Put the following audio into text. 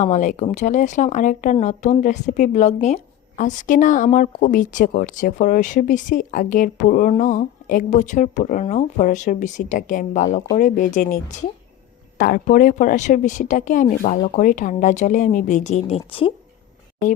আলাইকুম, চলে আসলাম আরেকটা নতুন রেসিপি ব্লগ নিয়ে। আজকে না আমার খুব ইচ্ছে করছে ফরসের বিচি, আগের পুরনো এক বছর পুরনো ফরসের বিচিটাকে আমি ভালো করে ভেজে নিচ্ছি। তারপরে ফরাসের বিচিটাকে আমি ভালো করে ঠান্ডা জলে আমি ভিজিয়ে নিচ্ছি। এই।